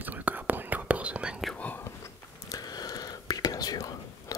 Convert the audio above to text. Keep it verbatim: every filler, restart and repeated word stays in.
Trucs à prendre une fois par semaine, tu vois. Puis bien sûr, dans